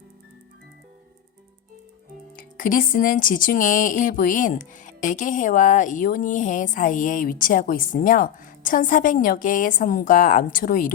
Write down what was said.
그리스는 지중해의 일부인 에게해와 이오니해 사이에 위치하고 있으며 1,400여 개의 섬과 암초로